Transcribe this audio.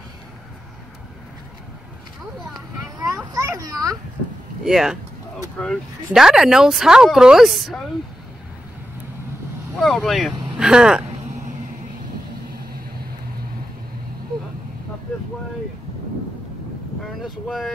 Yeah. Oh, Cruz. Dada knows how, Cruz. Whirlwind. Up this way. Turn this way.